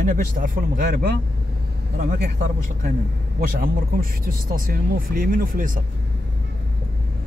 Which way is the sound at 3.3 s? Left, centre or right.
Right.